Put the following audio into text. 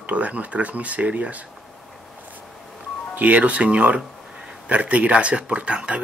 Todas nuestras miserias. Quiero, Señor, darte gracias por tanta